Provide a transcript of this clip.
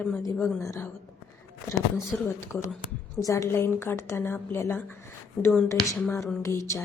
मध्ये बघणार आहोत. तर आपण सुरुवात करू. जाड लाईन काढताना आपल्याला दोन रेषा मारून घ्यायच्या.